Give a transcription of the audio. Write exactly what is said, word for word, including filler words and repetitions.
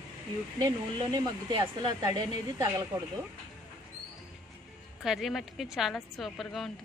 వీటినే నూనెలోనే మగ్గితే అసలు ఆ తడి అనేది తగలకూడదు. కర్రీ మట్టుకు చాలా సూపర్గా ఉంటుంది.